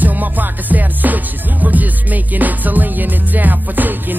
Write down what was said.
Till my pocket status switches from just making it to laying it down for taking.